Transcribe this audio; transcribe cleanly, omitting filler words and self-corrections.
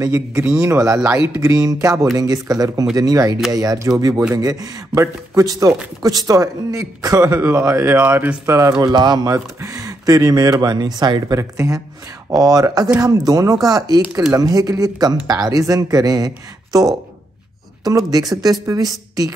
ये ग्रीन वाला, light green, क्या बोलेंगे इस कलर को, मुझे नहीं आइडिया यार, जो भी बोलेंगे, बट कुछ तो निकला यार, इस तरह रोला मत, तेरी मेहरबानी। साइड पर रखते हैं। और अगर हम दोनों का एक लम्हे के लिए कंपैरिजन करें तो तुम लोग देख सकते हो इस पर भी।